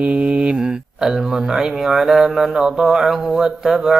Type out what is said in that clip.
المنعم على من أطاعه واتبع.